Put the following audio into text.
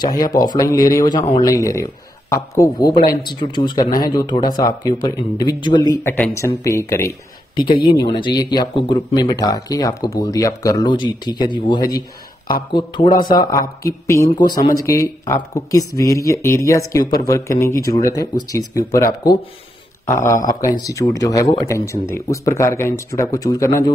चाहे आप ऑफलाइन ले रहे हो या ऑनलाइन ले रहे हो, आपको वो बड़ा इंस्टीट्यूट चूज करना है जो थोड़ा सा आपके ऊपर इंडिविजुअली अटेंशन पे करे, ठीक है। ये नहीं होना चाहिए कि आपको ग्रुप में बैठा के आपको बोल दिया आप कर लो जी, ठीक है जी, वो है जी। आपको थोड़ा सा आपकी पेन को समझ के आपको किस एरियाज के ऊपर वर्क करने की जरूरत है उस चीज के ऊपर आपको आपका इंस्टीट्यूट जो है वो अटेंशन दे। उस प्रकार का इंस्टीट्यूट आपको चूज करना जो।